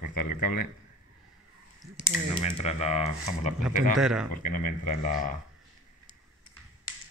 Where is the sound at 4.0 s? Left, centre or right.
Centre.